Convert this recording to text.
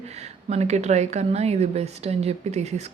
మనకి ట్రై కన్నా ఇది బెస్ట్ అని చెప్పి తీసేసుకున్నాను.